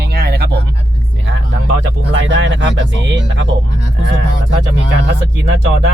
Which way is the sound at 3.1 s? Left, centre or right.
Right.